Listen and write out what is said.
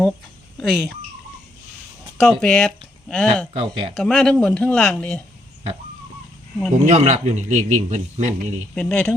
6เอ้ย98เออ ครับ98 ก็มาทั้งบนทั้งล่างนี่ ครับ ผมยอมรับอยู่นี่เลขวิ่งเพิ่นแม่นนี่ดี เป็นได้ทั้ง